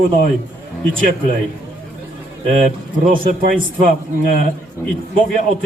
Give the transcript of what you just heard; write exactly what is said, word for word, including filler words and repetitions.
I cieplej. E, proszę Państwa, e, i mówię o tym.